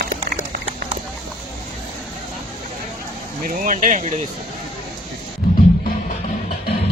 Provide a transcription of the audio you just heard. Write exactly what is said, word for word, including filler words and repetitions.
మీరు అంటే నేను వీడియో తీస్తాను.